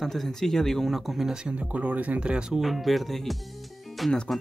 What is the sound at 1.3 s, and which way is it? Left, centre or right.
Speech, right.